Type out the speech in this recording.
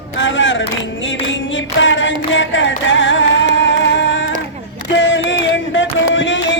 അവർ വിങ്ങി വിങ്ങി പറഞ്ഞ കഥ. ജോലിയുണ്ട് കൂലി.